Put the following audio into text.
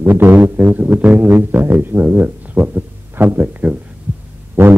We're doing the things that we're doing these days. You know, that's what the public have wanted.